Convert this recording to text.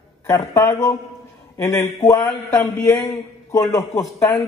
Cartago, en el cual también con los constantes